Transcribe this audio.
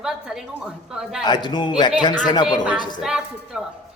શરીરનું મહત્વ વધારે. આજનું વ્યાખ્યાન શેના પર હોય છે, સાહેબ? સૂત્ર.